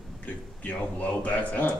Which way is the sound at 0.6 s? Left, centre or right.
Left.